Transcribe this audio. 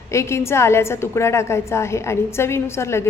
1 inch आल्याचा तुकडा टाकायचा आहे आणि चवीनुसार लगेच.